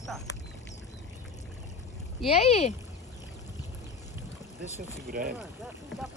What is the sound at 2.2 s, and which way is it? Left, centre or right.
Speech, centre.